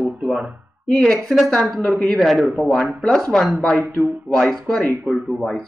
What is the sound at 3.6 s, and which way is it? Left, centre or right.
Speech, centre.